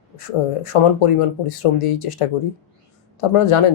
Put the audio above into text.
সমান পরিমাণ পরিশ্রম দিয়েই চেষ্টা করি। তো আপনারা জানেন।